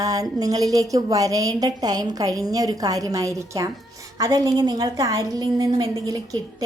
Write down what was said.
നിങ്ങളിലേക്ക് വരേണ്ട ടൈം കഴിഞ്ഞ ഒരു കാര്യമായിരിക്കാം. അതല്ലെങ്കിൽ നിങ്ങൾക്ക് ആരിൽ നിന്നും എന്തെങ്കിലും.